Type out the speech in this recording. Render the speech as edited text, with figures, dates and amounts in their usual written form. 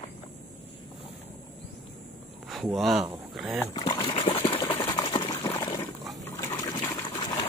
Wow, keren.